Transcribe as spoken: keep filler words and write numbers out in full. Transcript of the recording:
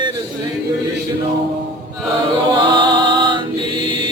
Singh Vishnu.